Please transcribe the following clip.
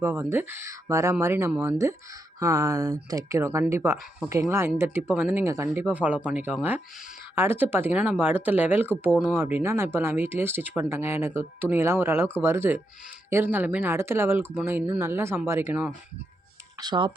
வந்து வர மாதிரி நம்ம வந்து தைக்கிறோம் கண்டிப்பாக. ஓகேங்களா? இந்த டிப்பை வந்து நீங்கள் கண்டிப்பாக ஃபாலோ பண்ணிக்கோங்க. அடுத்து பார்த்திங்கன்னா நம்ம அடுத்த லெவலுக்கு போகணும் அப்படின்னா, நான் வீட்டிலேயே ஸ்டிச் பண்ணுறேங்க. எனக்கு துணியெல்லாம் ஓரளவுக்கு வருது. இருந்தாலுமே நான் அடுத்த லெவலுக்கு போகணும், இன்னும் நல்லா சம்பாதிக்கணும், ஷாப்.